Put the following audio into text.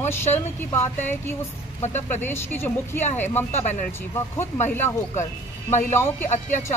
बहुत शर्म की बात है कि उस मतलब प्रदेश की जो मुखिया है ममता बनर्जी, वह खुद महिला होकर महिलाओं के अत्याचार।